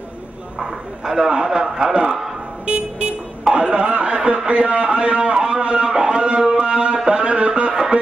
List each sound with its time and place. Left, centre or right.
0.6 s a man's voice: centre
2.6 s vehicle: right
3.6 s a man's voice: right
7.1 s a sound: right